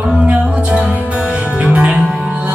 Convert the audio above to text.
เหงาใจ หนึ่งใน